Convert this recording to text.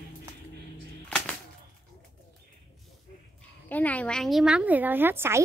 Cái này mà ăn với mắm thì thôi hết sảy.